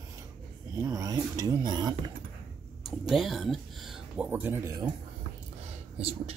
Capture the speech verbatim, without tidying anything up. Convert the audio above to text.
All right, we're doing that. Then what we're gonna do is we're just